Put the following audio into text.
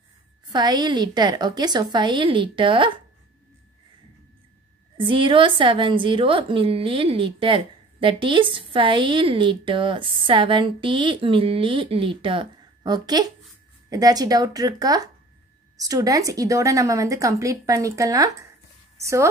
5 liter. Okay, so 5 liter 070 milliliter, that is 5 liter 70 milliliter. Okay, ஏதாச்சும் doubt இருக்கா students? இதோட நம்ம வந்து கம்ப்ளீட் பண்ணிக்கலாம். ஸோ.